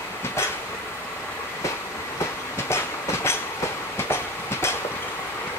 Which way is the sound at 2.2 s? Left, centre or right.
Left.